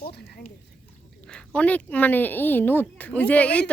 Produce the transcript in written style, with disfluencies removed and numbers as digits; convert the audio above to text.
অনেক মানে ই নুত ওই যে এই।